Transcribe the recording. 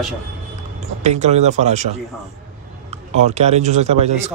Pink colour के अंदर फराशा। जी हाँ। और क्या रेंज हो सकता है भाईजान इसका?